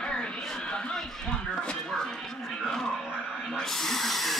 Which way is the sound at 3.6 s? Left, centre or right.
Centre.